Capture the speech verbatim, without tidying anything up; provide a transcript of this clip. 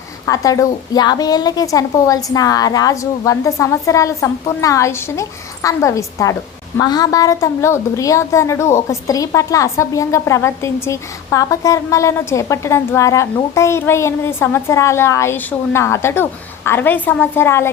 అతడు యాభై ఏళ్ళకే చనిపోవలసిన ఆ రాజు వంద సంవత్సరాల సంపూర్ణ ఆయుష్ని అనుభవిస్తాడు. మహాభారతంలో దుర్యోధనుడు ఒక స్త్రీ పట్ల అసభ్యంగా ప్రవర్తించి పాపకర్మలను చేపట్టడం ద్వారా నూట ఇరవై ఎనిమిది సంవత్సరాల ఆయుష్ ఉన్న అతడు అరవై సంవత్సరాల.